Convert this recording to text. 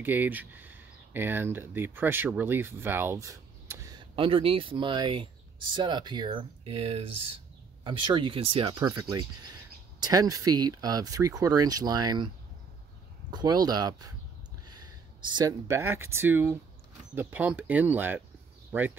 Gauge and the pressure relief valve. Underneath my setup here is, I'm sure you can see that perfectly, 10 feet of 3/4 inch line coiled up, sent back to the pump inlet right